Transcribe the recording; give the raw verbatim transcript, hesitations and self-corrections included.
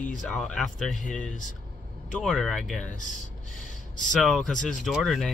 He's out after his daughter, I guess. So, 'cause his daughter name.